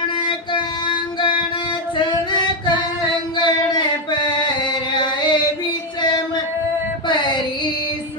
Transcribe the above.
कंगण छन कंगण पहराए बीच में परी।